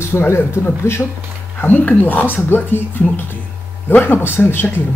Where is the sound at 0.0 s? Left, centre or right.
Left.